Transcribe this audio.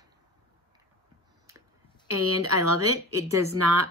And I love it. It does not